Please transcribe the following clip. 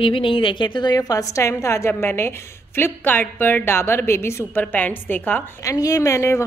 भी नहीं देखे थे। तो ये फर्स्ट टाइम था जब मैंने फ्लिपकार्ट पर डाबर baby super pants देखा। एंड ये मैंने।